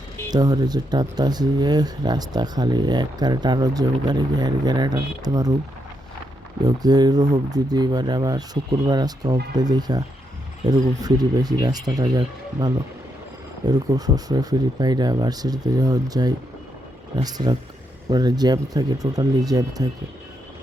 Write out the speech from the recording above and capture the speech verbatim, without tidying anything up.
তখন যে টানতাছি, রাস্তা খালি, এক গাড়ি টানো যাব গাড়ি ঘের ঘেরে টানতে পারুম। এরকম যদি মানে আবার শুক্রবার আজকে অফ ডে দেখা এরকম ফ্রি বেশি রাস্তাটা যাক ভালো, এরকম সবসময় ফ্রি পাই না। ভার্সিটিতে যখন যাই রাস্তাটা মানে জ্যাম থাকে, টোটালি জ্যাম থাকে।